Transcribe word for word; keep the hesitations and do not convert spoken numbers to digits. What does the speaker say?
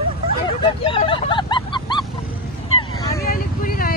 हामी अहिले कुरिरहेको।